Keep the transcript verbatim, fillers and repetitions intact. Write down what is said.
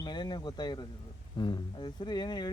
ಮೇಲೇನೆ ಗೊತ್ತಾಗಿರೋದು ಇದು. ಹ್ಞೂ. ಅದ್ರ ಹೆಸರು ಏನೋ.